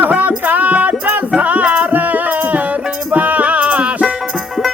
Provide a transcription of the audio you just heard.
কাঠ ঝাড়ের বাস।